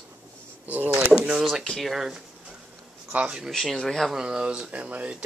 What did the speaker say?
Those little, like, you know those like Keurig coffee machines? We have one of those, and my